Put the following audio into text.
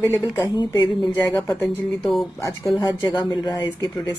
Available कहीं पे भी मिल जाएगा। पतंजलि तो आजकल हर जगह मिल रहा है इसके प्रोडक्ट्स।